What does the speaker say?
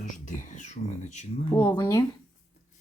Подожди, що ми починаємо? Повні.